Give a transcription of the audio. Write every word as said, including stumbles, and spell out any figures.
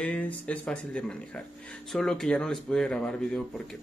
Es, es fácil de manejar. Solo que ya no les pude grabar video porque